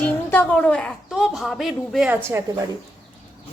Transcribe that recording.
চিন্তা করো, এত ভাবে ডুবে আছে একেবারে।